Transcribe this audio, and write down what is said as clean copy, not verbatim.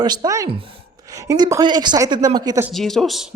First time. Hindi ba kayo excited na makita si Jesus?